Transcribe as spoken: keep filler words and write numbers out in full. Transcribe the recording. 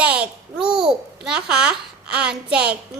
จกลูกนะคะ อ่านแจก